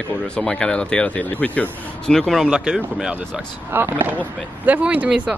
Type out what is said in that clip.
Som man kan relatera till. Det är skitkul. Så nu kommer de lacka ur på mig alldeles strax. Ja. Jag kommer ta åt mig. Det får vi inte missa.